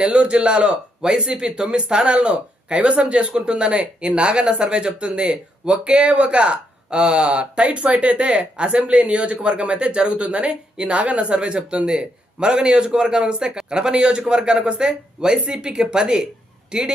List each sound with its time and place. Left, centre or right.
0.0 s speech: right